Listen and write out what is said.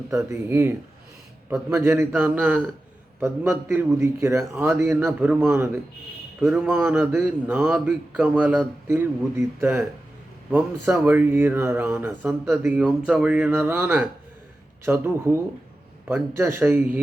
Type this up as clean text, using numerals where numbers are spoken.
சந்ததிஹி. பத்மஜனிதான்னா பத்மத்தில் உதிக்கிற, ஆதின்னா பெருமானது, பெருமானது நாபிக்கமலத்தில் உதித்த வம்ச வழியினரான சந்ததி வம்ச வழியினரான சதுஹு பஞ்சசைஹி.